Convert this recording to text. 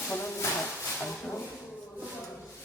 저는 잘 알죠?